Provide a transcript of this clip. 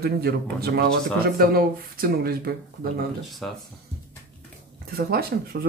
Неделю поджимала, так уже бы давно втянулись бы куда надо. Причесаться. Ты согласен, что